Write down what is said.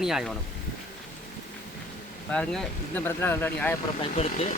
ஆகணும். பாருங்க, இந்த மரத்தில் இளநீ ஆயப்புற பைப் எடுத்து.